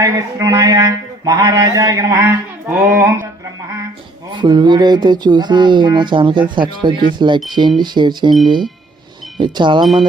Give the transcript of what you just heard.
విశ్రవణాయ మహారాజాయ నమః. ఓం బ్రహ్మ. Full video అయితే చూసి నా ఛానల్కి అయితే సబ్స్క్రైబ్ చేసి లైక్ చేయండి, షేర్ చేయండి. చాలామంది.